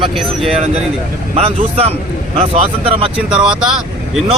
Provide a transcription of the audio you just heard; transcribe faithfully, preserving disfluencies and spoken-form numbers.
కేసులు చేయడం జరిగింది. మనం చూస్తాం, మన స్వాతంత్రం వచ్చిన తర్వాత ఎన్నో.